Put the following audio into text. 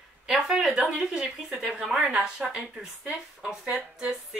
Et enfin, le dernier livre que j'ai pris, c'était vraiment un achat impulsif. En fait, c'est